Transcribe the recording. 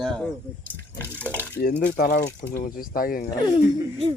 ఎందుకు తలా కొంచెం కొంచెం తాగేం కదా.